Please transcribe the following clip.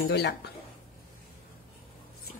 El agua. Sí.